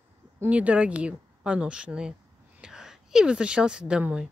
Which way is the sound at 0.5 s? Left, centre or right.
Centre.